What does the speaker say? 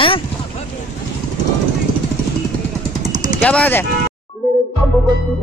क्या बात है?